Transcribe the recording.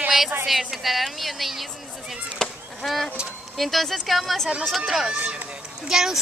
Puedes hacer, se tardará un millón de años en deshacerse. Ajá. ¿Y entonces qué vamos a hacer nosotros? Ya no.